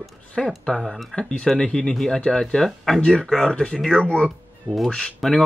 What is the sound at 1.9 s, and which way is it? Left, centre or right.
Speech, centre.